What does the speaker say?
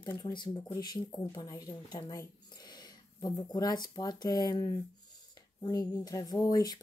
Pentru unii sunt bucurii și în cumpănă aici de un temei. Vă bucurați poate unii dintre voi și